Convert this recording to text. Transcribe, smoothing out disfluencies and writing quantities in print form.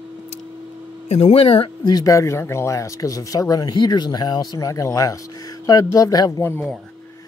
In the winter, these batteries aren't going to last because if I start running heaters in the house, they're not going to last. So I'd love to have one more.